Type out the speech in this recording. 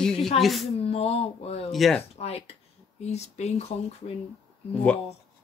More worlds. Yeah. Like, he's been conquering more.